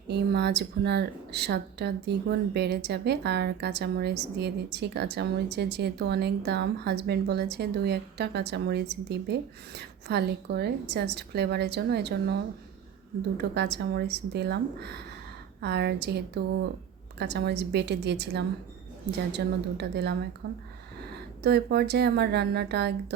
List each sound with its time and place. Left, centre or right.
0.1 s speech: right